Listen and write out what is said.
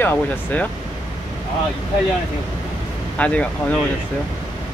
와보셨어요? 아, 이탈리아는 제가 못 아직 안 와보셨어요?